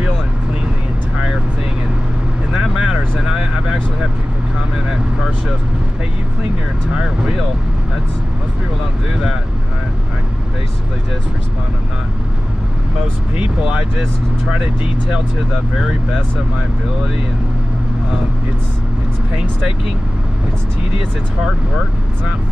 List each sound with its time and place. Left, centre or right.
2.5 s vehicle: centre